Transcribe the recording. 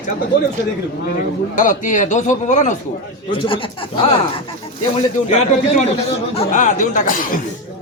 चला, ते 200 रुपये बोला ना उसको. हा, ते म्हणले देऊन टाका. हा, देऊन टाका.